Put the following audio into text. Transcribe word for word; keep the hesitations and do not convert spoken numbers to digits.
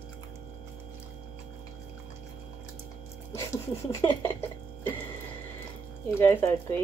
You guys are crazy.